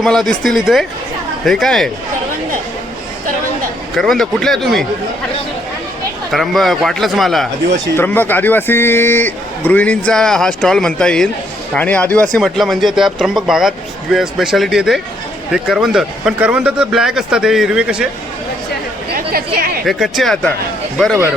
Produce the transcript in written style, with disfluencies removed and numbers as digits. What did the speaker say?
तुम्हाला दिसतील इथे. हे काय आहे? करवंद. कुठले आहे तुम्ही? त्र्यंबक. वाटलंच मला. आदिवासी. त्र्यंबक आदिवासी गृहिणींचा हा स्टॉल म्हणता येईल. आणि आदिवासी म्हटलं म्हणजे त्या त्र्यंबक भागात स्पेशालिटी येते हे करवंद. पण करवंद तर ब्लॅक असतात, हे हिरवे कसे? हे कच्चे आहे आता. बरं बरं.